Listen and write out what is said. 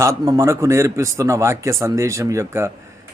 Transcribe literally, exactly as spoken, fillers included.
ఆత్మ మనకు నేర్పిస్తున్న వాక్య సందేశం యొక్క.